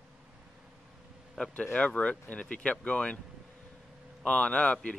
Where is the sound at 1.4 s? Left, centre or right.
Centre.